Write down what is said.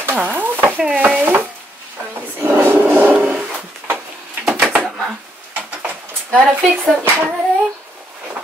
Okay. Let me see. Gotta fix up your body.